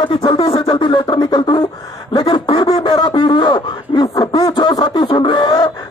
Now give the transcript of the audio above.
कि जल्दी से जल्दी लेटर निकल दूं, लेकिन फिर भी मेरा वीडियो ये सभी जो साथी सुन रहे हैं।